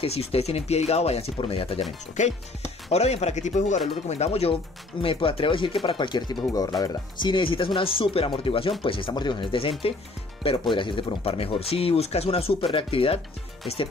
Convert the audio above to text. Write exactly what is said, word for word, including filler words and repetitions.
Que si ustedes tienen pie delgado, váyanse por media talla menos, ¿ok? Ahora bien, ¿para qué tipo de jugador lo recomendamos? Yo me atrevo a decir que para cualquier tipo de jugador, la verdad. Si necesitas una super amortiguación, pues esta amortiguación es decente, pero podrías irte por un par mejor. Si buscas una super reactividad, este